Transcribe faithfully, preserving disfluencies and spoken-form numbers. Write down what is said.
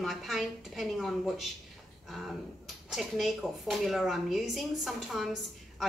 My paint, depending on which um, technique or formula I'm using. Sometimes I